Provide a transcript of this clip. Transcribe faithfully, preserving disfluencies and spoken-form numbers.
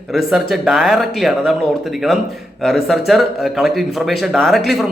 Research directly ആണ്. അത് നമ്മൾ ഓർത്തിരിക്കണം. Researcher collect information directly from.